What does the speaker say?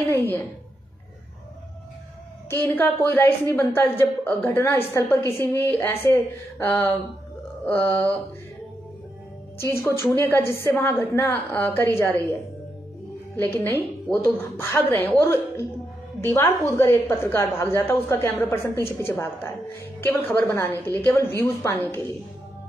नहीं है कि इनका कोई राइट्स नहीं बनता जब घटना स्थल पर किसी भी ऐसे चीज को छूने का जिससे वहां घटना करी जा रही है। लेकिन नहीं, वो तो भाग रहे हैं और दीवार कूद कर एक पत्रकार भाग जाता है, उसका कैमरा पर्सन पीछे पीछे भागता है, केवल खबर बनाने के लिए, केवल व्यूज पाने के लिए।